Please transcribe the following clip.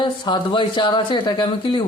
7/4 আছে, এটাকে আমি কি লিখবো?